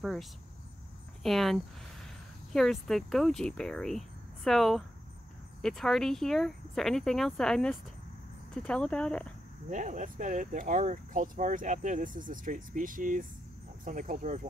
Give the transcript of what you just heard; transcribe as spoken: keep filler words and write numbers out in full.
First. And here's the goji berry. So it's hardy here. Is there anything else that I missed to tell about it? Yeah, that's about it. There are cultivars out there. This is a straight species. Um, some of the cultivars will